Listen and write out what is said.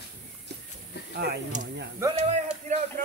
Ay, no, ya. No le vayas a tirar otra.